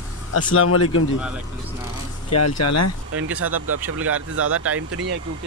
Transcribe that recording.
अस्सलाम वालेकुम जी। क्या हाल चाल है? तो इनके साथ आप गपशप लगा रहे थे, ज़्यादा टाइम तो नहीं है क्योंकि।